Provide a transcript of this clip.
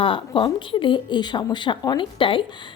কম খেলে এই সমস্যা অনেকটাই।